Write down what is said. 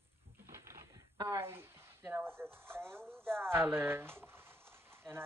All right, then I went to Family Dollar and I